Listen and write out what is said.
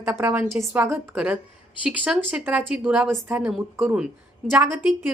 प्रतापरावांचे स्वागत करत शिक्षण क्षेत्राची दुरावस्था नमूद करून जागतिक.